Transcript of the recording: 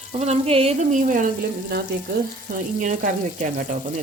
അപ്പോൾ നമുക്ക് ഏത് മീൻ വേണമെങ്കിലും ഇതിനകത്തേക്ക് ഇങ്ങനെ കറി വെക്കാം കേട്ടോ. അപ്പോൾ.